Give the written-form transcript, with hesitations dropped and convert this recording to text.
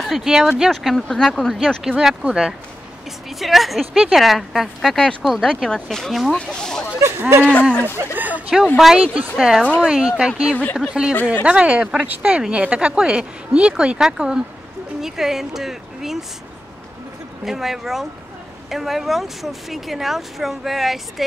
Здравствуйте, я вот с девушками познакомилась. Девушки, вы откуда? Из Питера. Из Питера? Какая школа? Давайте я вас всех сниму. Чего вы боитесь-то? Ой, какие вы трусливые. Давай, прочитай мне. Это какой Нико и как он? Nico and Vinz. Am I wrong? Am I wrong for thinking out from where I stay?